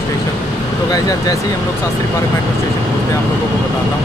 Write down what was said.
Station. तो guys यार जैसे ही हम लोग शास्त्री park metro station पहुँचते हैं आप लोगों को बताता हूँ।